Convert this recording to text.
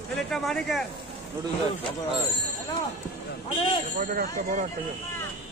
ছেলেটা মানিকের। কয় টাকা? একটা বড় একটা।